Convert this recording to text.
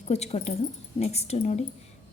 ಕುಚ್ಚು ಕಟ್ಟೋದು. ನೆಕ್ಸ್ಟು ನೋಡಿ.